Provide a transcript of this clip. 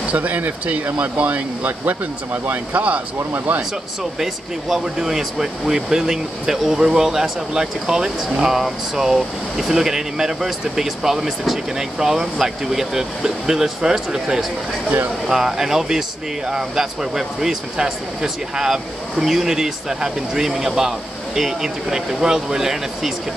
So the NFT, am I buying like weapons? Am I buying cars? What am I buying? So basically what we're doing is we're building the overworld, as I would like to call it. So if you look at any metaverse, the biggest problem is the chicken egg problem. Like, do we get the builders first or the players first? Yeah. And obviously that's where Web3 is fantastic, because you have communities that have been dreaming about a interconnected world where their NFTs could